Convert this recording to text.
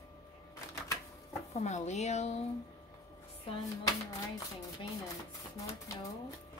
For my Leo, Sun, Moon, Rising, Venus, North Node.